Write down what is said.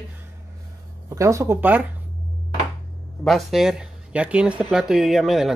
Lo que vamos a ocupar va a ser, ya aquí en este plato yo ya me adelanté.